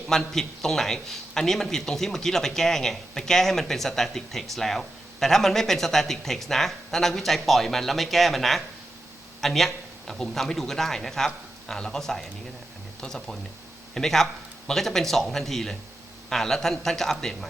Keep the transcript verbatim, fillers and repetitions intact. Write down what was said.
มันผิดตรงไหน อันนี้มันผิดตรงที่เมื่อกี้เราไปแก้ไง ไปแก้ให้มันเป็น static text แล้ว แต่ถ้ามันไม่เป็น static text นะ ถ้านักวิจัยปล่อยมันแล้วไม่แก้มันนะ อันเนี้ยอ่ะผมทำให้ดูก็ได้นะครับ อ่าเราก็ใส่อันนี้ก็ได้ อันนี้ทศพลเนี่ย เห็นไหมครับ มันก็จะเป็น สอง ทันทีเลย อ่า แล้วท่านท่านก็อัปเดตใหม่